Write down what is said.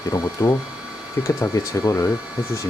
이런 것도 깨끗하게 제거를 해주시면.